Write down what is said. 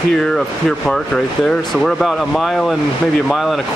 Pier of Pier Park right there. So we're about a mile and maybe a mile and a